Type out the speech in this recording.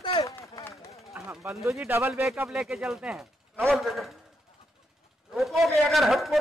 बंधु जी double backup लेके चलते हैं। डबल बैकअप रोकोगे अगर हमको।